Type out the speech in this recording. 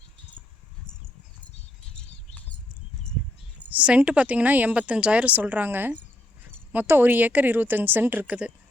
Send பார்த்திங்கன்னா 85,000 சொல்கிறாங்க. மொத்தம் 1 ஏக்கர் 25 சென்ட் இருக்குது.